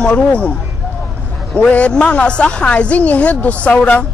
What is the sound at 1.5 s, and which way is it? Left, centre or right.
A woman's voice, left.